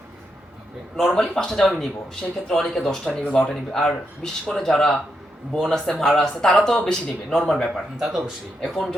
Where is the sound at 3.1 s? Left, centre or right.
Centre.